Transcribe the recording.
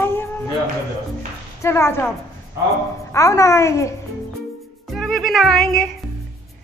चलो आ जाओ, आओ नहाएंगे। चलो बेबी नहाएंगे।